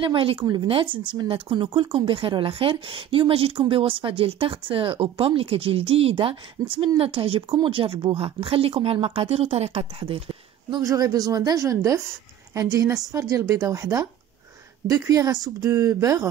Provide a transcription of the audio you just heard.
السلام عليكم البنات، نتمنى تكونوا كلكم بخير وعلى خير. اليوم جيتكم بوصفه ديال tarte aux pommes اللي كتجي لذيذة، نتمنى تعجبكم وتجربوها. نخليكم على المقادير وطريقه التحضير. Donc j'aurai besoin d'un jaune d'œuf، عندي هنا صفار ديال البيضة وحده، 2 cuillères à soupe de beurre.